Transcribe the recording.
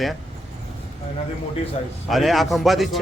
એનાથી મોટી સાઈઝ. અને આ ખંભાતી જ છે.